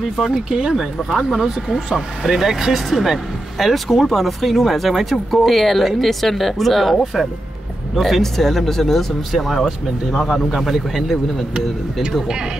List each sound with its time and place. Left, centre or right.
0.3 s speech: centre